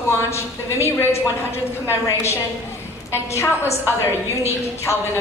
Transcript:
Launch, the Vimy Ridge 100th Commemoration, and countless other unique Kelvin